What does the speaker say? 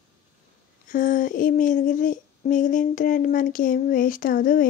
ఈ మిగిలిన థ్రెడ్ మనకి ఏం వేస్ట్ అవ్వదు.